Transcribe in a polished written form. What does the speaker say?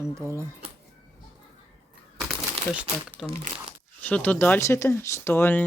Було. Тож так то. Що то далі ти? Штольня.